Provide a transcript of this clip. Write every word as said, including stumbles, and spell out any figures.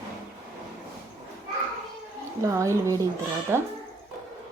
ఇలా ఆయిల్ వేడిన తర్వాత.